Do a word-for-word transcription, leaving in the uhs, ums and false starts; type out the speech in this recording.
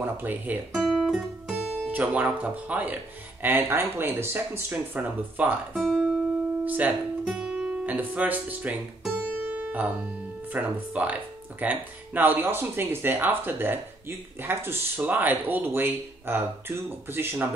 Want to play here, which are one octave higher, and I'm playing the second string fret number five, seven, and the first string um, fret number five. Okay, now the awesome thing is that after that you have to slide all the way uh, to position number